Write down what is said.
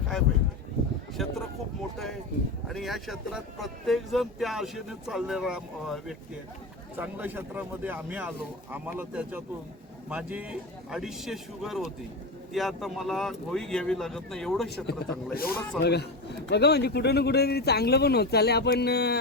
काय पाहिजे? क्षेत्र खूप मोठं आहे आणि या क्षेत्रात प्रत्येकजण त्या आशेने चालणारा व्यक्ती आहे. चांगल्या क्षेत्रामध्ये आम्ही आलो, आम्हाला त्याच्यातून माझी 250 शुगर होती, ती आता मला गोळी घ्यावी लागत नाही. एवढं क्षेत्र चांगलं आहे, एवढंच चांगलं. बघा बघा, म्हणजे कुठं ना कुठे तरी चांगलं पण होत चाललंय आपण.